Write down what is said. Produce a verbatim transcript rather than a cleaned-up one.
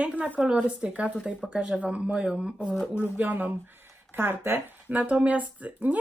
Piękna kolorystyka, tutaj pokażę Wam moją ulubioną kartę, natomiast nie